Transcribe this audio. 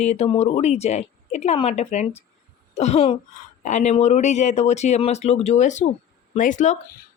તો મોર ઉડી જાય એટલા માટે ફ્રેન્ડ્સ. તો અને મોર ઉડી જાય તો પછી એમાં શ્લોક જોવે શું? નહીં શ્લોક?